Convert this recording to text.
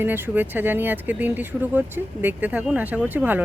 দিনের শুভেচ্ছা জানিয়ে আজকে দিনটি শুরু করছি। দেখতে থাকুন, আশা করছি ভালো।